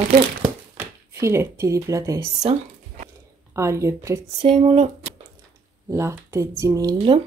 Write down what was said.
Filetti di platessa, aglio e prezzemolo, latte Zymil.